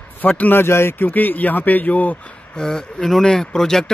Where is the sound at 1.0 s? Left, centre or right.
Left.